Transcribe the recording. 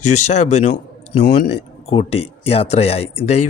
യൂശഅ്ബ്നു നൂൻ കൂട്ടി യാത്രയായി.